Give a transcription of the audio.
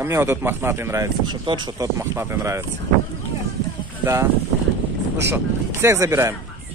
А мне вот тот мохнатый нравится. Что тот, что тот мохнатый нравится. Да. Ну что, всех забираем.